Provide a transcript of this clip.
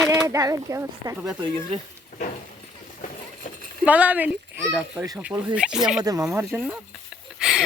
রে ডাবের কি অবস্থা? ব্যথা হয়ে গেছে রে। বলো আমি। ডাক্তারি সফল হয়েছি আমাদের মামার জন্য।